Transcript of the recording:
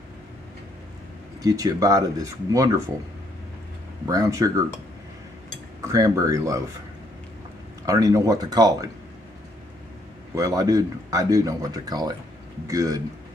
Get you a bite of this wonderful brown sugar cranberry loaf. I don't even know what to call it. Well, I do know what to call it. Good.